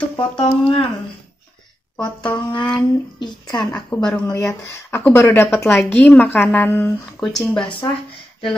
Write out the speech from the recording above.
Itu potongan ikan. Aku baru ngeliat, aku baru dapat lagi makanan kucing basah.